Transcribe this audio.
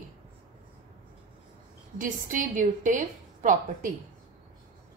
Distributive property.